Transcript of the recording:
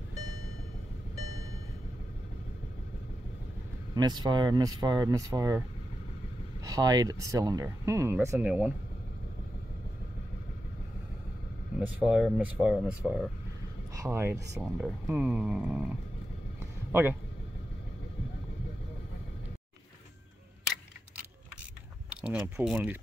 Misfire, misfire, misfire. Hide cylinder. That's a new one. Misfire, misfire, misfire. Hide cylinder. Okay. I'm going to pull one of these.